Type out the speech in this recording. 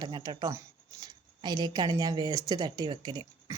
കേട്ടോ. അതിലേക്കാണ് ഞാൻ വേസ്റ്റ് തട്ടി വെക്കൽ.